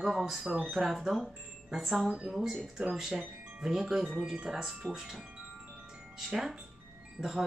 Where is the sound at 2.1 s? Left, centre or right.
Centre.